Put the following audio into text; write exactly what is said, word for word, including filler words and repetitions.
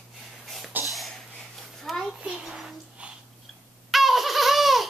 Hi, kitty.